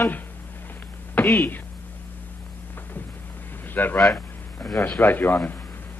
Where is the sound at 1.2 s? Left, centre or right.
Left.